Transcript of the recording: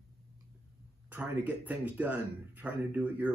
Trying to get things done, trying to do it your